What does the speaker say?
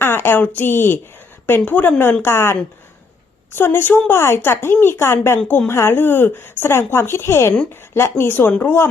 RLG เป็นผู้ดำเนินการ ส่วนในช่วงบ่ายจัดให้มีการแบ่งกลุ่มหารือ แสดงความคิดเห็น และมีส่วนร่วม